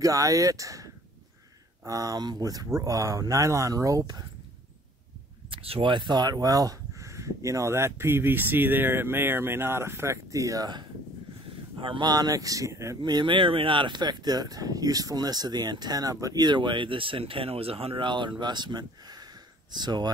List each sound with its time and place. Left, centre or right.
0.0 s speech: right
5.5 s speech: right
11.8 s speech: right
12.1 s speech: right
13.0 s speech: right
16.4 s speech: right